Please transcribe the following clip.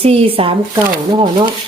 439 เนาะค่ะเนาะ